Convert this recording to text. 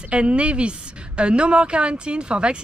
And Nevis. No more quarantine for vaccine.